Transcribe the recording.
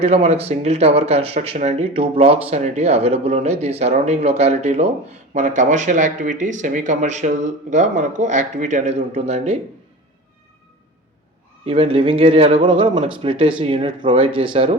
మనకు single tower construction అండి. Two blocks అనేటివి అవైలబుల్ ఉన్నాయి. దీని సరౌండింగ్ లొకాలిటీలో మన commercial activity, semi కమర్షియల్గా మనకు యాక్టివిటీ అనేది ఉంటుందండి. ఈవెన్ లివింగ్ ఏరియాలో కూడా మనకు split AC unit provide చేశారు.